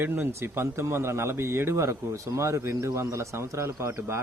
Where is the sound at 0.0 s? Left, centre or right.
Right.